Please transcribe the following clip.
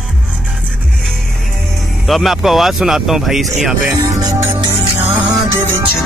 तो अब मैं आपको आवाज़ सुनाता हूँ भाई इसकी यहाँ पे।